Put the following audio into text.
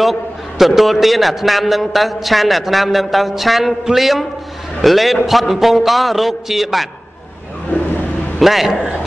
កទទួលទានអាថ្នាំនឹងទៅ ឆាន់អាថ្នាំនឹងទៅ ឆាន់ភ្លាមលេបផុតកំពង់ករោគជាបាត់ណែ។